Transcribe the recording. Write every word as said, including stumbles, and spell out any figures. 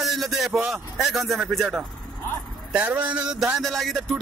ले दे पर एक घंटे में पीछे हटा। टायरवा धान दे लागी तो टूट।